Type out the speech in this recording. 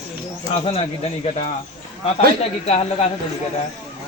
আছে নাকি ধানি কাটা? তাইটা কি কাহার লোক আছে ধানি কাটা?